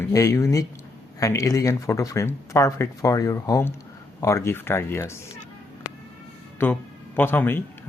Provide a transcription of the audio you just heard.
A unique and elegant photo frame perfect for your home or gift ideas. তো প্রথমেই